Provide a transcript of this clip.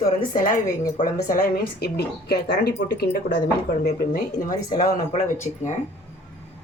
திறந்து செலாவி வைங்க குழம்பு. செலாவி மீன்ஸ் இப்படி கரண்டி போட்டு கிண்டக்கூடாது மீன் குழம்பு எப்பயுமே. இந்த மாதிரி செலாவணம் போல் வச்சுக்கோங்க.